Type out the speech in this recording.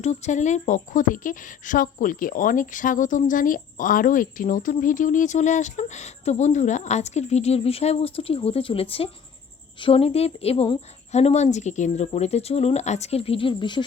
YouTube চ্যানেলের পক্ষ থেকে সকলকে অনেক স্বাগতম জানিয়ে আরও একটি নতুন ভিডিও নিয়ে চলে আসলাম। তো বন্ধুরা, আজকের ভিডিওর বিষয়বস্তুটি হতে চলেছে শনিদেব এবং হনুমানজিকে কেন্দ্র করে। তো চলুন আজকের ভিডিওর বিশেষ।